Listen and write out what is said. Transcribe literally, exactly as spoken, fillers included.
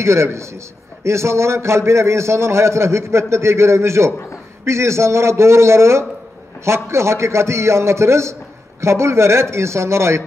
Görevlisiyiz. İnsanların kalbine ve insanların hayatına hükmetme diye görevimiz yok. Biz insanlara doğruları, hakkı, hakikati iyi anlatırız. Kabul ve red insanlara ait.